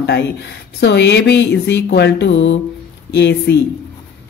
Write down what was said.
ఉంటాయి. So AB is equal to AC.